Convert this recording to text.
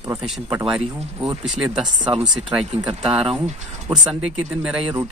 Profession पटवारी हूँ और पिछले 10 सालों से ट्रैकिंग करता आ रहा हूँ और संडे के दिन मेरा ये।